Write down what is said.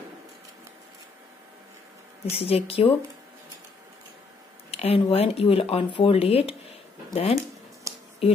This is a cube, and when you will unfold it, then you